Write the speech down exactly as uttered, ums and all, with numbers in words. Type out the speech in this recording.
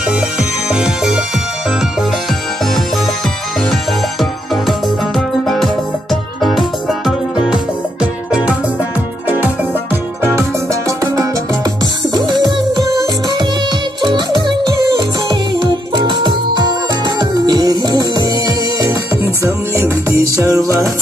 འཛམ་གླིང་འདི་ཤར་བ།